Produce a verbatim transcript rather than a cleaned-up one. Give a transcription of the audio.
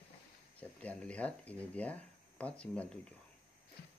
Seperti Anda lihat, ini dia empat sembilan tujuh.